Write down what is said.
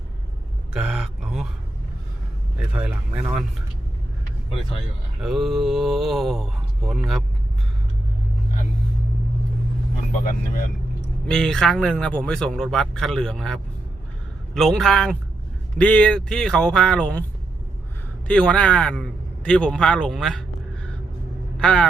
กากเอาได้ถอยหลังแน่นอน บ่ได้ถอยอยู่อะ โอ้ผลครับ อันมันบอกกันนี่แม่น มีครั้งหนึ่งนะผมไปส่งรถบัสคันเหลืองนะครับ หลงทางดีที่เขาพาหลง ที่หัวหน้าที่ผมพาหลงนะ ถ้า